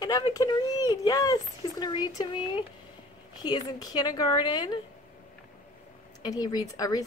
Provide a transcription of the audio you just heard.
And Evan can read! Yes! He's going to read to me. He is in kindergarten, and he reads every